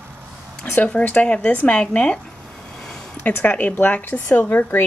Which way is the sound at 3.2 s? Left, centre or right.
Left.